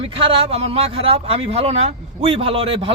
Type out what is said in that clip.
আমি খারাপ, আমার মা খারাপ, আমি ভালো না, উই ভালো রে ভালো।